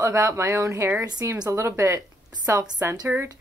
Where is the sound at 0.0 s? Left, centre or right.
Right.